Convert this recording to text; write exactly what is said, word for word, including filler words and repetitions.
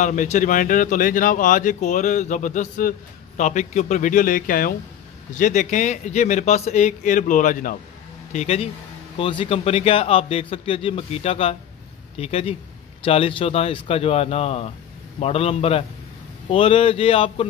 हमेशा रिमाइंडर है। तो लें जनाब, आज एक और ज़बरदस्त टॉपिक के ऊपर वीडियो लेके आया हूँ। ये देखें, ये मेरे पास एक एयर ब्लोअर है जनाब, ठीक है जी। कौन सी कंपनी का है आप देख सकते हो जी, मकीटा का है, ठीक है जी। चालीस चौदह इसका जो है ना मॉडल नंबर है। और ये आपको।